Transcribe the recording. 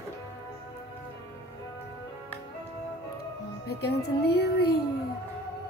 Oh, pegang sendiri.